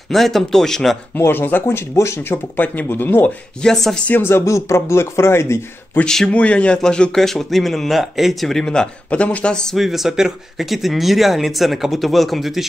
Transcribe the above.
На этом точно можно закончить, больше ничего покупать не буду. Но я совсем забыл про Black Friday. Почему я не отложил кэш вот именно на эти времена? Потому что Asus вывез, во-первых, какие-то нереальные цены, как будто Welcome.